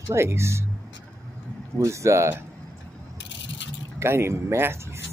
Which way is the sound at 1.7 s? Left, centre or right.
Right.